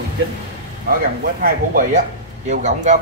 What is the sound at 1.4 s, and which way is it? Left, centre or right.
Speech, right.